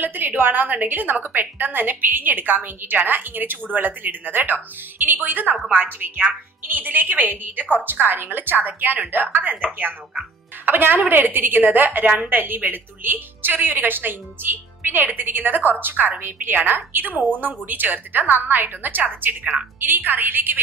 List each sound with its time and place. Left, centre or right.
0.0 s a woman's voice: right